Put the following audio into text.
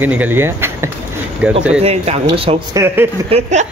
निकल गया घर से। टांगों में शौक से।